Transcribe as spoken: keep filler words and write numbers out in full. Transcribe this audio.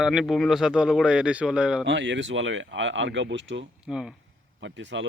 అన్ని భూమిలో సత్వాలు కూడా ఏరిస్ వాళ్ళే కదా? ఆ, ఏరిస్ వాళ్ళవే. ఆ- ఆర్గా బూస్టు, ఆ. పట్టిసాలు.